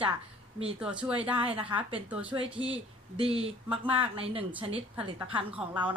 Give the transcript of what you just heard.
จะมีตัวช่วยได้นะคะ เป็นตัวช่วยที่ดีมากๆในหนึ่งชนิดผลิตภัณฑ์ของเรา